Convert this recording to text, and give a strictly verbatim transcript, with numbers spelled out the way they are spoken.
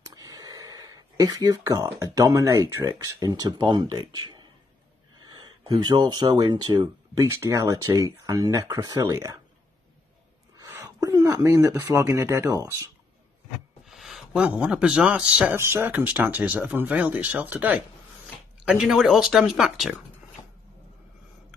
If you've got a dominatrix into bondage who's also into bestiality and necrophilia, wouldn't that mean that they're flogging a dead horse? Well, what a bizarre set of circumstances that have unveiled itself today. And you know what it all stems back to?